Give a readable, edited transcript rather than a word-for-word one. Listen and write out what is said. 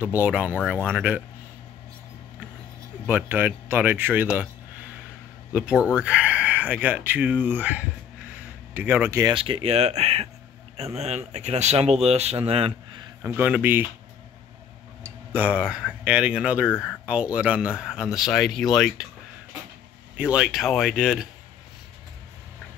The blowdown where I wanted it. But I thought I'd show you the port work. I got to dig out a gasket yet, and then I can assemble this, and then I'm going to be adding another outlet on the side. He liked how I did.